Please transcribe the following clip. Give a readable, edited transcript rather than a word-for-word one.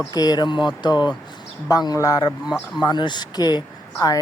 মতো বাংলার মানুষকে।